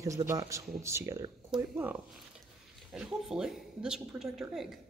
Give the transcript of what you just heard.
Because the box holds together quite well. And hopefully this will protect our egg.